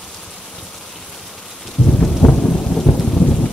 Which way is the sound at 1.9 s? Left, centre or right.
Left.